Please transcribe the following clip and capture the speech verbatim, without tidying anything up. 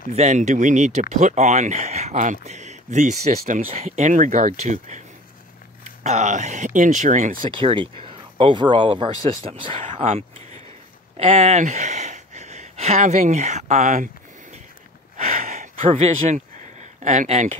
then do we need to put on um, these systems in regard to uh, ensuring the security overall of our systems? Um, and having um, provision and, and